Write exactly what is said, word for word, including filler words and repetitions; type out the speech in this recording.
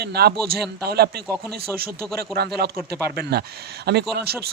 না বোঝেন, তাহলে আপনি কখনোই সহিশুদ্ধ করে কোরআন তেলাওয়াত করতে পারবেন না। আমি কোরআন শরীফ।